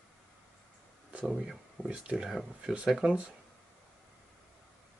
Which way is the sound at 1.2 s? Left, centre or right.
Centre.